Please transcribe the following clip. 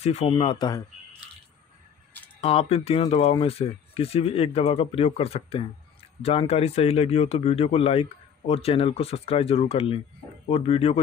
इसी फॉर्म में आता है। आप इन तीनों दवाओं में से किसी भी एक दवा का प्रयोग कर सकते हैं। जानकारी सही लगी हो तो वीडियो को लाइक और चैनल को सब्सक्राइब ज़रूर कर लें और वीडियो को।